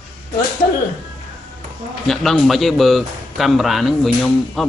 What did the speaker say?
អឺទិល អ្នកដឹងមិនទេបើកាមេរ៉ាហ្នឹងបើខ្ញុំអត់។